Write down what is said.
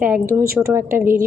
একদমই ছোট একটা ভিডিও।